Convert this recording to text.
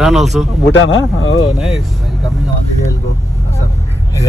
Bhutan also. Bhutan, oh nice. Coming on the way, go.